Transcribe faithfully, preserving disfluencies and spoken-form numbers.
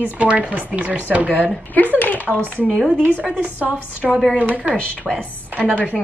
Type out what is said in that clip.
Board, plus these are so good. Here's something else new. These are the soft strawberry licorice twists. Another thing